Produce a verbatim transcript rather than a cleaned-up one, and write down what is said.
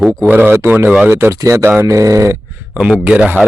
ભૂખ વર હતું અને વાવેતર થયા હતા અને અમુક ઘેરા હારા.